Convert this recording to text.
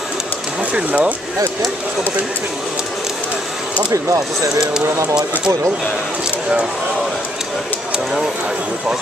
Hvorfor filmer jeg da? Jeg vet ikke. Står på film. Kan filme, da, så ser vi hvordan han var i forhold. Ja.